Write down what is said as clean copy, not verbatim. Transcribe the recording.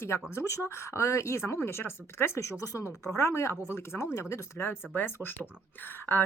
Як вам зручно. І замовлення, ще раз підкреслюю, що в основному програми або великі замовлення, вони доставляються безкоштовно.